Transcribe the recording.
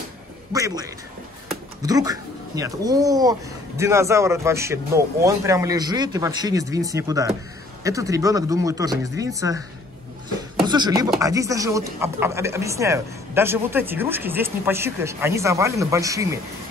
Beyblade. Вдруг? Нет. О, динозавр это вообще дно. Он прям лежит и вообще не сдвинется никуда. Этот ребенок, думаю, тоже не сдвинется. Ну, слушай, либо... А здесь даже вот, объясняю, даже вот эти игрушки здесь не пощикаешь, они завалены большими.